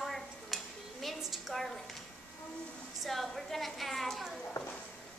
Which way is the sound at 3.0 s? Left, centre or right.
Centre.